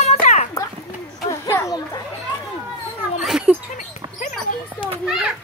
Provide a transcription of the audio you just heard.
One more time. One more time. One more time.